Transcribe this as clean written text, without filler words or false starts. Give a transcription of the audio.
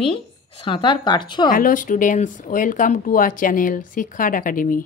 সাঁতার কাটছো? Hello students, welcome to our channel Shiksha Academy.